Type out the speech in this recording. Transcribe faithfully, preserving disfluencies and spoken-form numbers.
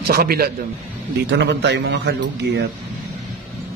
Sa kabila doon. Dito naman tayo mga kalugit.